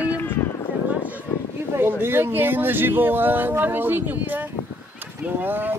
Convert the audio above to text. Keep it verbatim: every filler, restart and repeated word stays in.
Bom dia, meninas, e bom ano. Bom dia. Bom ano.